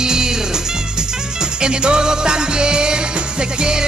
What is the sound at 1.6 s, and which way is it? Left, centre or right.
Music, right.